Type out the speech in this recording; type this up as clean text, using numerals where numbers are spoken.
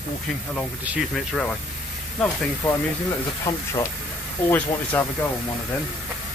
Walking along the disused miniature railway. Another thing quite amusing, look, there's a pump truck. Always wanted to have a go on one of them.